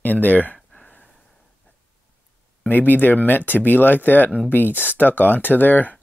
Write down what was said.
In there. Maybe they're meant to be like that and be stuck onto there.